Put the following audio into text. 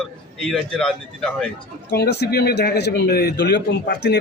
এই রাজ্যের রাজনীতিটা হয়েছে। কংগ্রেস সিপিএম এর দেখা গেছে দলীয় প্রার্থী নিয়ে।